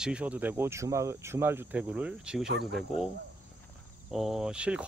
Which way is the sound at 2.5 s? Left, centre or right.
Right.